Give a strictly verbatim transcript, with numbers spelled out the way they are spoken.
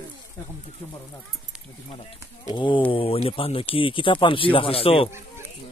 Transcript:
Έχουμε και πιο μαρονά με τη μάνα. Ω, είναι πάνω εκεί. Κοίτα πάνω ψηλά, Χριστό.